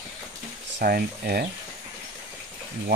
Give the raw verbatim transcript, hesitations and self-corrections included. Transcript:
Sine A.